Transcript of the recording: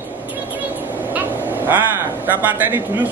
Nah, kita pateni dulu.